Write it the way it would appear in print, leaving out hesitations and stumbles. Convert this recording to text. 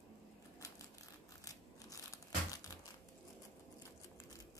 (no speech)